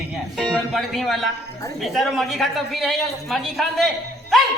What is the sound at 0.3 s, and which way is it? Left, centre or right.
Speech, centre.